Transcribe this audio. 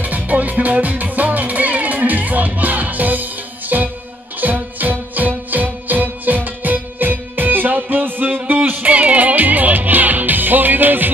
Oy kralica Milica. Çat, çat, çat, çat, çat, çat, çat, çat. Çatlasın düşmanlar, oynasın.